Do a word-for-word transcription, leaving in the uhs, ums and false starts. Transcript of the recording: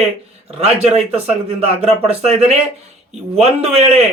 ರಾಜ್ಯ ರೈತ ಸಂಘದಿಂದ ಆಗ್ರಹ ಪಡಿಸ್ತಾ ಇದ್ದೇನೆ. ಒಂದು ವೇಳೆ.